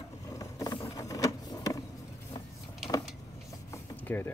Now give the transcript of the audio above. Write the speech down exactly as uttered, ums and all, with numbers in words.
Okay, right there.